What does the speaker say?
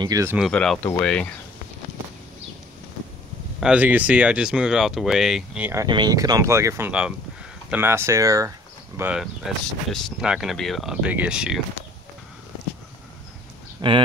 You can just move it out the way. As you can see, I just moved it out the way. I mean, you could unplug it from the MASAIR, but it's not going to be a big issue. And